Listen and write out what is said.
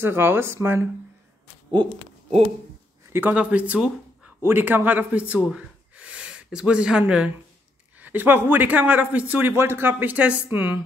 Raus, mein... Oh, oh, die kommt auf mich zu. Oh, die kam gerade auf mich zu. Jetzt muss ich handeln. Ich brauche Ruhe, die kam gerade auf mich zu, die wollte gerade mich testen.